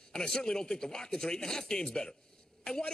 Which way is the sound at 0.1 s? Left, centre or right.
Centre.